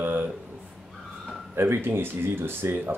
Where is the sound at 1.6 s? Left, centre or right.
Right.